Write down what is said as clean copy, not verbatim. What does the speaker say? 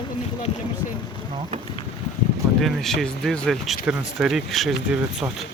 Не була біля машини. Ну. 1,6 дизель, 14 рік, 6900.